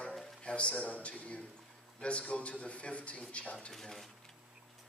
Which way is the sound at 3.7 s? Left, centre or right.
Centre.